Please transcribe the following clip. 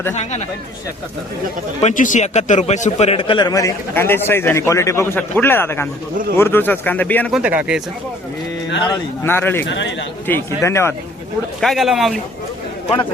2571 रुपये. Super red colour मध्ये कांद्याची साईज आणि क्वालिटी बघू शकता. कुठला दादा कांदा? उर्दूचाच कांदा. बियाणं कोणतं काका याचं? नारळी. ठीक आहे, धन्यवाद. काय गेला माऊली? कोणाचं?